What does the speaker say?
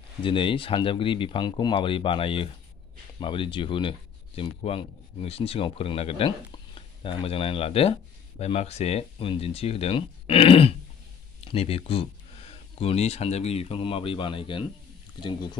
दिनै सानजाबगिरि बिफांखौ माबोरै बानायो, माबोरै दिहुनो, जों बेखौ आं नोंसिनि सिगाङाव फोरोंनो नागिरदों। दा मोजां नायना लादो। ओमफ्राय माखासे उन दिन्थि होदों। नैबे गुनि सानजाबगिरि बिफांखौ माबोरै बानायगोन, जों गुखौ।